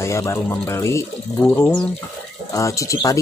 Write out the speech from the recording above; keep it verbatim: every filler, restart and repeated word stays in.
Saya baru membeli burung uh, cici padi.